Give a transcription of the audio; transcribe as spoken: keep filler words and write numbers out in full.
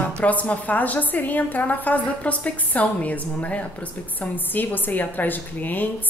A próxima fase já seria entrar na fase da prospecção mesmo, né? A prospecção em si, você ir atrás de clientes.